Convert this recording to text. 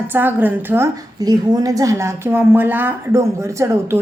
चा ग्रंथ लिहून झाला किंवा मला डोंगर चढवतो.